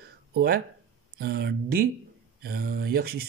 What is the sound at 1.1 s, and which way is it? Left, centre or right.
A man's voice, right.